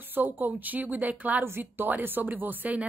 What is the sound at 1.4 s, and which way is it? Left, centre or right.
A woman's voice, right.